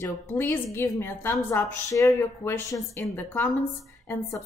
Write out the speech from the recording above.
Please give me a thumbs up, share your questions in the comments, and subscribe.